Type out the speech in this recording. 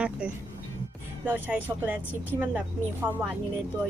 ากเลย เราใช้ช็อกโกแลตชิพที่มันแบบมีความหวานอยู่ในตัว